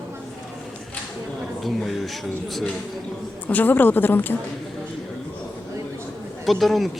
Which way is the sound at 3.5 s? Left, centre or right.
Left.